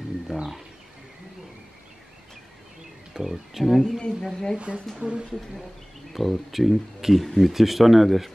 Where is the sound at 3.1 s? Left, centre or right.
Centre.